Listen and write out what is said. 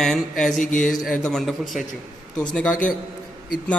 As he gazed at the wonderful statue. तो उसने कहा कि इतना।